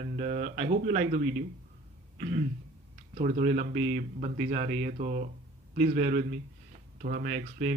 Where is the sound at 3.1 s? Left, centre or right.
Right.